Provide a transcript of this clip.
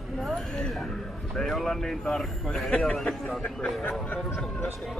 No, kyllä. Ei olla niin tarkkoja. Ei olla niin tarkkoja, joo. Perustettu äskettäin.